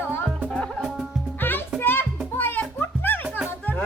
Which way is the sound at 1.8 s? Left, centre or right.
Left.